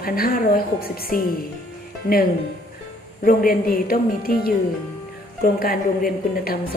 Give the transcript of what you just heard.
2564 1. โรงเรียนดีต้องมีที่ยืน โครงการโรงเรียนคุณธรรม